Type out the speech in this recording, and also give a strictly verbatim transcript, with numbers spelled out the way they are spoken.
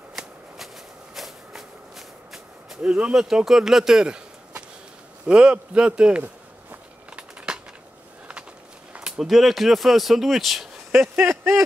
Et je vais mettre encore de la terre. Hop, de la terre. On dirait que je fais un sandwich.